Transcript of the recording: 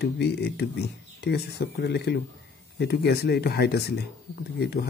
এইটো বি, এইটো বি, ঠিক আছে। চবকেইটা লিখিলোঁ। এইটো কি আছিলে? এইটো হাইট আছিলে, গতিকে এইটো।